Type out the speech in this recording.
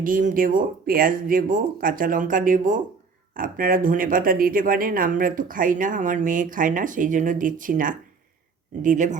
ডিম দেব, পেঁয়াজ দেব, কাঁচা লঙ্কা দেব। আপনারা ধনে পাতা দিতে পারেন, আমরা তো খাই না, আমার মেয়ে খায় না, সেই জন্য দিচ্ছি না, দিলে।